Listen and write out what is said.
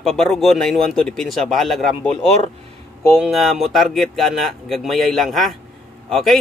Pabarugon 912 depensa, bahalag rumble or kung mo target ka na gagmayay lang ha. Okay.